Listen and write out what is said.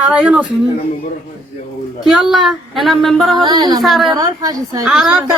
Añára yó no sini. Kiyólla? Enam member hoó de sáre. Añára